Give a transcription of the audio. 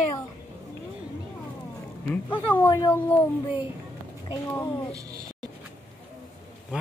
Hmm? Masa ngoyo ngombe? Kayak ngombe.